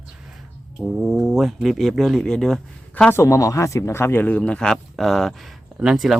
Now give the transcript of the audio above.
โอ้ยรีบ F เด้อรีบ F เด้อค่าส่งมาเหมา50นะครับ อย่าลืมนะครับ นั่นศิลา